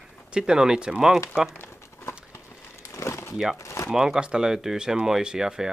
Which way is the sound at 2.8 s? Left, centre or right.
Left.